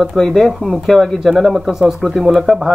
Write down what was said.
ಮಹತ್ವ ಇದೆ. ಮುಖ್ಯವಾಗಿ ಜನನ ಮತ್ತು ಸಂಸ್ಕೃತಿ ಮೂಲಕ.